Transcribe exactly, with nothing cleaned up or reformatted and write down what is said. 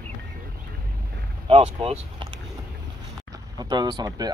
That was close. I'll throw this one a bit.